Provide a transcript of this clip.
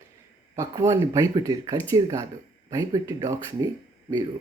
పక్క వాళ్ళని భయపెట్టేది, కరిచేది కాదు, భయపెట్టి డాగ్స్ని మీరు.